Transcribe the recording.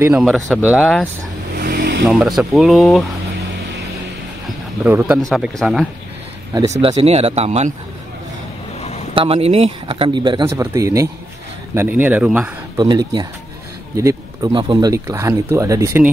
Nomor 11, nomor 10, berurutan sampai ke sana. Nah, di sebelah sini ada taman. Taman ini akan dibiarkan seperti ini. Dan ini ada rumah pemiliknya. Jadi rumah pemilik lahan itu ada di sini.